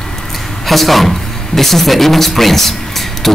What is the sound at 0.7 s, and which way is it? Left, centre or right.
Speech, centre.